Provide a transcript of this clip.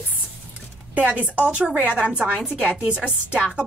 They have these ultra rare that I'm dying to get. These are stackable.